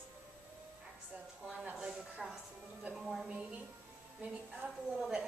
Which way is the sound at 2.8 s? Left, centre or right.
Centre.